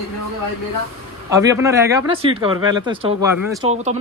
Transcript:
देख रहे होगे भाई मेरा। अभी अपना रह गया अपना सीट कवर, पहले तो स्टॉक बाद में, स्टॉक तो अपना।